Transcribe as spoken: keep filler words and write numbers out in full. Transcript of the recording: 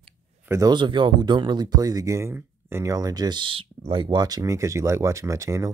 For those of y'all who don't really play the game and y'all are just like watching me because you like watching my channel,